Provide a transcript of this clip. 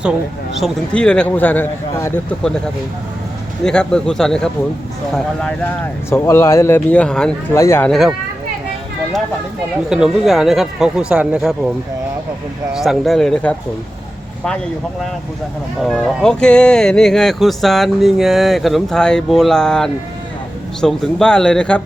ส่งถึงที่เลยนะครับคุณซันนะเดี๋ยวทุกคนนะครับผม นี่ครับเบอร์คุณซันนะครับผม ส่งออนไลน์ได้ ส่งออนไลน์ได้เลยมีอาหารหลายอย่างนะครับ หมดแล้วฝั่งนี้หมดแล้ว มีขนมทุกอย่างนะครับของคุณซันนะครับผม ครับขอบคุณครับ สั่งได้เลยนะครับผม ป้าจะอยู่ข้างล่างคุณซันขนม อ๋อโอเค นี่ไงคุณซันนี่ไง ขนมไทยโบราณ ส่งถึงบ้านเลยนะครับ